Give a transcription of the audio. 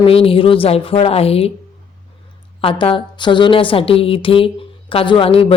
Main hero जायफळ आहे. आता सजवण्यासाठी इथे काजू आणि.